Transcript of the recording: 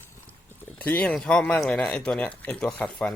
ที่ยังชอบมากเลยนะไอตัวเนี้ยไอตัวขัดฟัน